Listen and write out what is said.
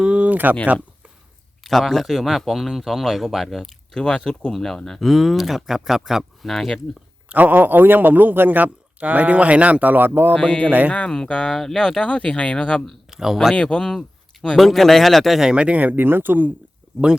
มครับ เนี่ย ครับ ครับ ว่าเขาซื้อมาป๋องหนึ่ง200กว่าบาทก็ถือว่าสุดคุ้มแล้วนะ อืมครับครับครับครับ นาเฮ็ด เอายังบำรุงเพิ่นครับหมายถึงว่าให้น้ำตลอดบ่เบิ่งจังได ให้น้ำก็แล้วแต่เขาสิให้มาครับ เอาวัด อันนี้ผม เบิ่งจังไดฮะแล้วแต่ให้หมายถึงให้ดินมันซุ่มเบิ่ง